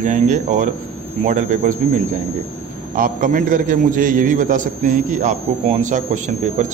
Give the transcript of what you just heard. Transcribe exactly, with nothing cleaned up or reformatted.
जाएंगे और model papers भी मिल जाएंगे। आप कमेंट करके मुझे ये भी बता सकते हैं कि आपको कौन सा क्वेश्चन पेपर।